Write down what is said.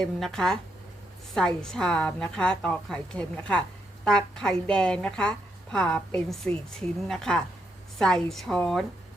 มนะคะ ใส่ชามนะคะ ต่อไข่เค็มนะคะ ตักไข่แดงนะคะ ผ่าเป็น4ชิ้นนะคะ ใส่ช้อน